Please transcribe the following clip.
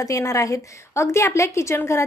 येणार आहेत. अगदी आपल्या किचन घरात.